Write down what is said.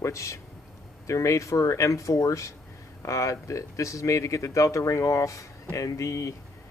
which they're made for M4s. This is made to get the Delta ring off and the